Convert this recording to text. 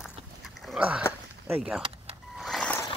There you go.